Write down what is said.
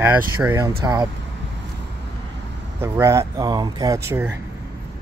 Ashtray on top, the rat catcher.